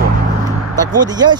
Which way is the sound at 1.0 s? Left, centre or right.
Centre.